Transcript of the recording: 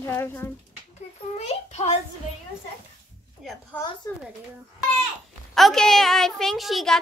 Entire time. Okay, can we pause the video a sec? Yeah, pause the video. Okay, I think she got.